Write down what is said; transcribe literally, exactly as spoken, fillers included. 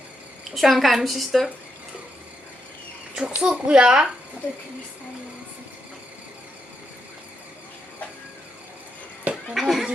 Şu an karnım şişti. Çok soğuk bu ya. Dökülürsen.